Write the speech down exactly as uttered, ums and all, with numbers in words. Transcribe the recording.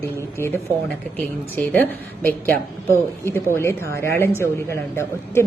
Delete ചെയ്ത് ഫോണൊക്കെ clean ചെയ്ത് വെക്കാം. അപ്പോൾ ഇതുപോലെ ധാരാളം ജോലികളുണ്ട്. ഒറ്റ.